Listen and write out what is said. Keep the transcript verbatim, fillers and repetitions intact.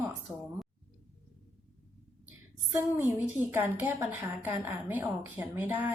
เหมาะสม ซึ่งมีวิธีการแก้ปัญหาการอ่านไม่ออกเขียนไม่ได้